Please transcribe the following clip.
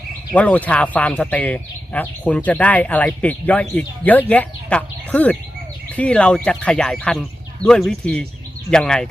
วโรชาฟาร์มสเตย์นะคุณจะได้อะไรปลีกย่อยอีกเยอะแยะกับพืช ที่เราจะขยายพันธุ์ด้วยวิธียังไง